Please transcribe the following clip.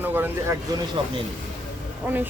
মনে করেন যে একজনই সব নিয়ে নিবে। অনেক।